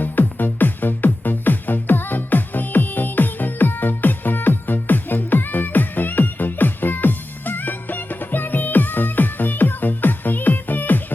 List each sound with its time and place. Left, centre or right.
0.0 s music: left